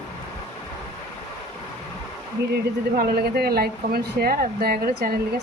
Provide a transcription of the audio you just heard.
ভিডিওটি যদি ভালো লেগে থাকে like, comment, share আর দয়া করে চ্যানেলটিকে।